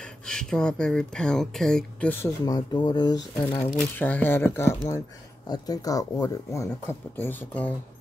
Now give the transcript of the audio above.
Strawberry pound cake. This is my daughter's, and I wish I had got one. I think I ordered one a couple days ago.